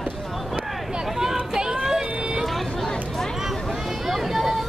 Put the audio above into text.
Faces.